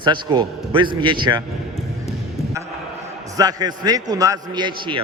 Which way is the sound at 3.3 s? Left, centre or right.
Centre.